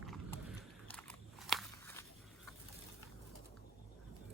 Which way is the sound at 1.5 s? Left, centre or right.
Centre.